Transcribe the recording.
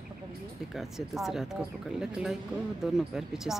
एक हाथ से दूसरे हाथ को पकड़ ले कलाई को, दोनों पैर पीछे।